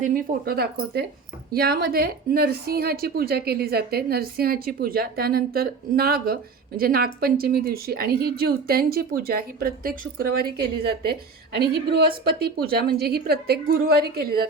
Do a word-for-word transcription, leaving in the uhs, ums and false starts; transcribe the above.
मी photo दाखवते. यामध्ये नरसिंहाची पूजा केली जाते, नरसिंहाची पूजा, त्यानंतर नाग म्हणजे नागपंचमी दिवशी, आणि ही जिवत्यांची पूजा ही प्रत्येक शुक्रवारी केली जाते आणि ही बृहस्पती पूजा म्हणजे ही प्रत्येक गुरुवारी केली जाते.